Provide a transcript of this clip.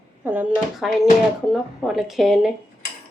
বললাম না খাইনি এখনও, বলে খেয়ে নে।